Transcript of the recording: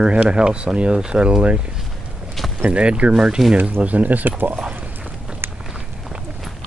Had a house on the other side of the lake, and Edgar Martinez lives in Issaquah.